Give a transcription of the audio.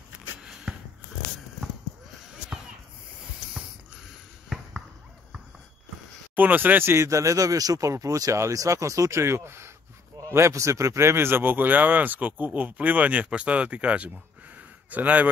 Puno sreće i da ne dobiješ upalu pluća, ali u svakom slučaju lepo se pripremi za bogojavljansko plivanje, pa šta da ti kažemo. Sve najbolje.